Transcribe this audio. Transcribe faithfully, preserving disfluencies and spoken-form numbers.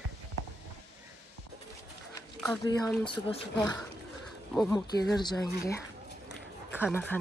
अभी हम सुबह सुबह मोमो के घर जाएंगे खाना खाने।